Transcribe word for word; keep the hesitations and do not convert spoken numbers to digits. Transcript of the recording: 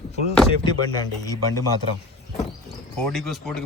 Full safety బండి అండి ఈ బండి మాత్రం. Ford eco sport.